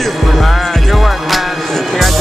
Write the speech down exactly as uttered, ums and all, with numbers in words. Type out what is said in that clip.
All right, good work, man.